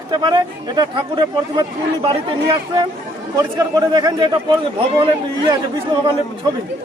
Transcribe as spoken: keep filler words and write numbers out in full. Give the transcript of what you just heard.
পারে। এটা ঠাকুরের প্রতিমা তুলি বাড়িতে নিয়ে আসছেন, পরিষ্কার করে দেখেন যে এটা ভগবানের ইয়ে আছে, বিষ্ণু ভগবানের ছবি।